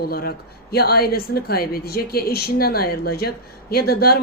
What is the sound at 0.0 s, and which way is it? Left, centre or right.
Speech, left.